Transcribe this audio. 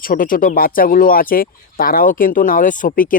ছোট ছোট বাচ্চাগুলো আছে তারাও কিন্তু নাহলে শফিককে।